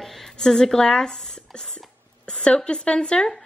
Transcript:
This is a glass soap dispenser.